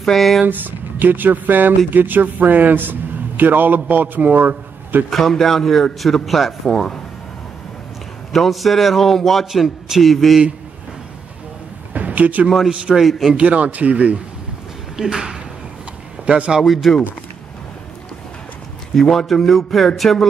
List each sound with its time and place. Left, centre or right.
0.0 s speech: centre
0.5 s a man's voice: right
5.1 s a man's voice: centre
8.3 s a man's voice: centre
9.5 s a man's voice: centre
11.9 s a sound: right
12.9 s a man's voice: centre
13.4 s a man's voice: right
15.0 s a man's voice: centre
16.3 s speech: right
16.6 s a man's voice: centre
18.9 s a man's voice: centre